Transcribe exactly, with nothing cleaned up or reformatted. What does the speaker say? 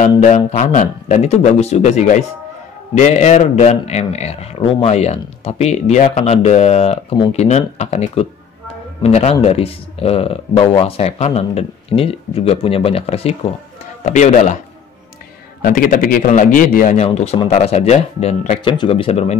Gelandang kanan, dan itu bagus juga sih guys. D R dan M R lumayan, tapi dia akan ada kemungkinan akan ikut menyerang dari eh, bawah sayap kanan, dan ini juga punya banyak resiko. Tapi ya udahlah, nanti kita pikirkan lagi, dia hanya untuk sementara saja. Dan Rex James juga bisa bermain.